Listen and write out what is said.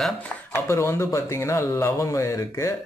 அப்புறம் வந்து பார்த்தீங்கன்னா லவங்கம் இருக்கு.